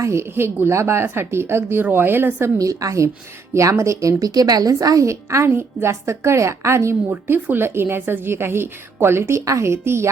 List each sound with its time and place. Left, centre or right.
0.0 s a woman's voice: right
2.6 s a woman's voice: right
4.2 s a woman's voice: right
7.4 s a woman's voice: right